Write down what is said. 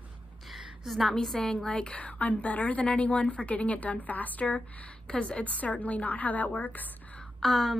This is not me saying like I'm better than anyone for getting it done faster, because it's certainly not how that works.